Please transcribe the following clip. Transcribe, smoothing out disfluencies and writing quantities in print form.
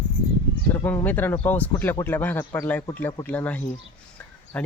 तर मग मित्रांनो, पाऊस कुठल्या कुठल्या भागात पडला आहे, कुठल्या कुठल्या नाही. आणि